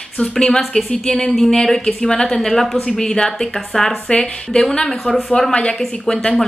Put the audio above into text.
Sus primas que sí tienen dinero y que sí van a tener la posibilidad de casarse de una mejor forma, ya que sí cuentan con